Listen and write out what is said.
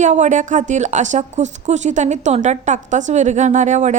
या वड्या खातील. अशा खुसखुशीत आणि तोंडात टाकताच विरघळणाऱ्या वड्या.